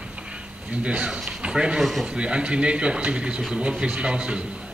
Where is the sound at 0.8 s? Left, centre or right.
Right.